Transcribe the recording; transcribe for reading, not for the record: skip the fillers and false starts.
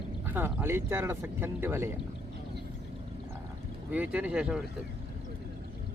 അളിയിച്ചാരുടെ second വലയാണ് ഉപയോഗിച്ചതിന് ശേഷം എടുത്ത്.